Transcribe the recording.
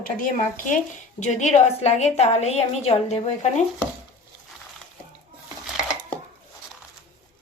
ওটা দিয়ে মাখিয়ে যদি রস লাগে তাহলেই আমি জল দেবো এখানে।